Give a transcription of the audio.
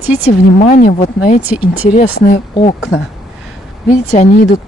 Обратите внимание вот на эти интересные окна. Видите, они идут